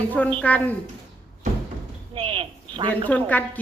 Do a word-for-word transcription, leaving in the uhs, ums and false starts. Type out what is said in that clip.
ชนกัน แน่ เด่นชนกัน